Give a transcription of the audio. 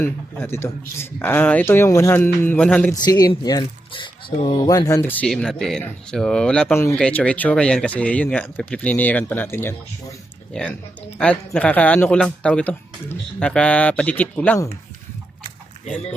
At ito. Ito yung 100 cm. Yan. So, 100 cm natin. So, wala pang kaitsura-itsura yan kasi yun nga, pipliniran pa natin yan. Yan. At nakakaano ko lang, tawag ito. Nakapadikit ko lang. Yan.